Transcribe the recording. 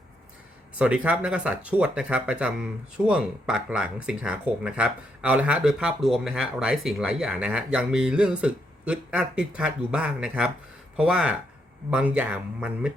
สวัสดีครับนักษัตริย์ชวดนะครับประจำช่วงปากหลังสิงหาคมนะครับเอาละฮะโดยภาพรวมนะฮะหลายสิ่งหลายอย่างนะฮะยังมีเรื่องรู้สึกอึดอัดติดขัดอยู่บ้างนะครับ เพราะว่าบางอย่างมันไม่